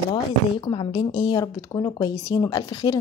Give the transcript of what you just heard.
الله. ازيكم عاملين إيه؟ يا رب تكونوا كويسين وبألف خير.